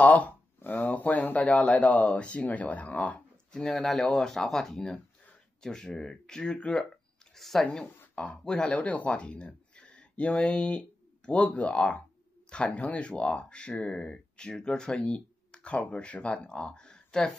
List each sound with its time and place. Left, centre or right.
0.0 s speech: left
3.7 s speech: centre
6.6 s speech: left
7.3 s speech: centre
8.0 s a sound: left
8.5 s speech: centre